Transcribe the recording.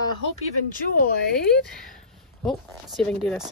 I hope you've enjoyed. Oh, let's see if I can do this.